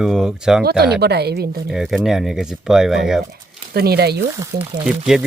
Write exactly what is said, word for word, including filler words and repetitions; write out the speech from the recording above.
อยู่สอง โอ้ตัวนี้บ่ได้ไอ้วินตัวนี้ เออกันแนวนี้ก็สิปล่อยไว้ครับ ตัวนี้ได้อยู่แข็ง เก็บเก็บ.